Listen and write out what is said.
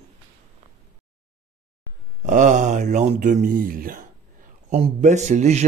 Ah, l'an 2000. On baisse légèrement.